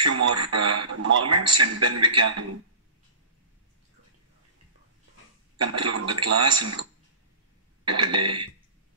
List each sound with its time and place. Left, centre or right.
0.0 s a man's voice: right
5.6 s a man's voice: right
7.9 s a man's voice: right